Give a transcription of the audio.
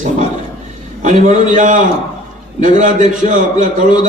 समान आहे. आणि म्हणून या नगराध्यक्ष आपल्या तळोदा.